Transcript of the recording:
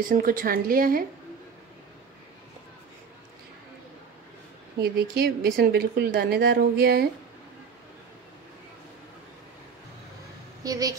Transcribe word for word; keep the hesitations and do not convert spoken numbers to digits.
बेसन को छान लिया है। ये देखिए बेसन बिल्कुल दानेदार हो गया है। ये देखिए।